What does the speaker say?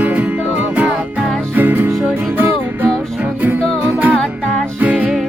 বাতাসে সইব বসন্ত বাতাসে।